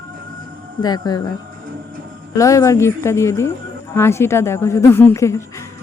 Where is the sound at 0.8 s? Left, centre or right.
Centre.